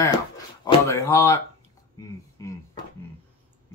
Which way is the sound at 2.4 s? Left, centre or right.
Centre.